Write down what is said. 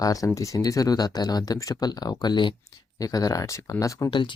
बाजार समिती सिंधी सेलू जातायला मध्यम स्टेपल अवकले 1850 क्विंटलची.